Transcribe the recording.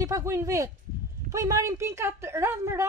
I paguajnë vetë. Po i marrin pinkat radhë më radhë.